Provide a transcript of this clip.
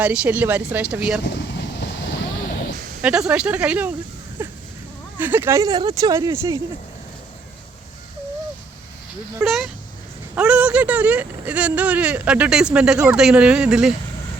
വാരി ഷെല്ല് വാരി ശ്രേഷ്ഠ വിയർത്തു. ഏട്ടാ, ശ്രേഷ്ഠയുടെ കയ്യിൽ നോക്ക്, കൈ നിറച്ച് വാരി വെച്ചേക്കുന്നു. ഇവിടെ അവിടെ നോക്കിട്ടാ, ഒരു ഇതെന്തോ ഒരു അഡ്വർടൈസ്മെന്റ് ഒക്കെ കൊടുത്തേക്കുന്ന ഒരു ഇതില്.